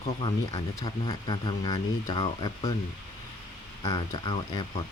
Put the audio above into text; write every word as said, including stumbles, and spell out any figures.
ข้อความนี้อ่านชัดๆนะฮะ การทำงานนี้จะเอา Apple อ่าจะเอา AirPods.